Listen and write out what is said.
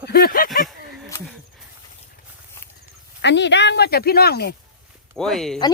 อันนี้ด่างบ่จ้ะพี่น้องนี่ โอ้ย อัน